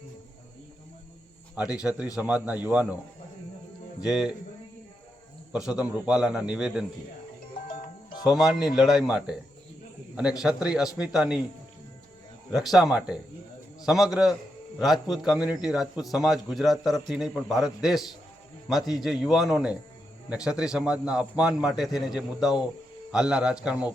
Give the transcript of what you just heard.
આટી ક્ષત્રિય સમાજના યુવાનો જે પરસોત્તમ રૂપાલાના નિવેદનથી સ્વમાનની લડાઈ માટે અને ક્ષત્રિય અસ્મિતાની રક્ષા માટે સમગ્ર રાજપૂત કમ્યુનિટી, રાજપૂત સમાજ ગુજરાત તરફથી નહીં પણ ભારત દેશમાંથી જે યુવાનોને ને ક્ષત્રિય સમાજના અપમાન માટે થઈને જે મુદ્દાઓ હાલના રાજકારણમાં.